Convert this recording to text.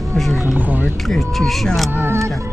Tab sis zoo nkaus li tsis sab.